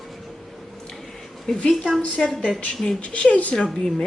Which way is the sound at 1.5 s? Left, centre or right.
Centre.